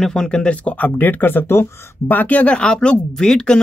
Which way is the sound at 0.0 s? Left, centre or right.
Centre.